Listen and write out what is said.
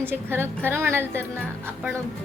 म्हणजे खरं खरं म्हणाल तर ना आपण.